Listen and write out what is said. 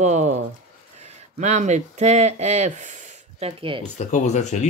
Mamy TF. Tak jest. Pustakowo zaczęliśmy.